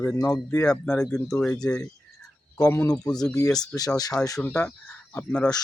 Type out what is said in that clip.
Knock দিয়ে আপনারা কিন্তু এই যে কমন উপযোগী স্পেশাল সাজেশনটা আপনারা।